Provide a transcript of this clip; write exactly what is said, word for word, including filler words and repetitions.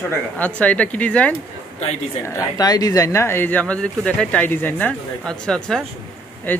আচ্ছা, এটা কি design? Tie design. টাই ডিজাইন না? এই যে আমরা যদি একটু দেখাই, টাই ডিজাইন না? আচ্ছা আচ্ছা, এই।